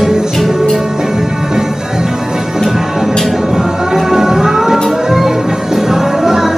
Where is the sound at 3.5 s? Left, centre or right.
Centre.